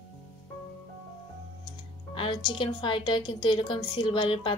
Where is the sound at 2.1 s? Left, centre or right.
Centre.